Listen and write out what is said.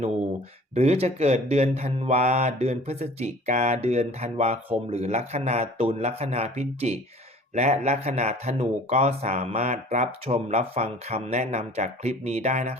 นู หรือจะเกิดเดือนธันวา เดือนพฤศจิกา เดือนธันวาคม หรือลัคนาตุลลัคนาพิจิก และลัคนาธนูก็สามารถรับชมรับฟังคำแนะนำจากคลิปนี้ได้นะ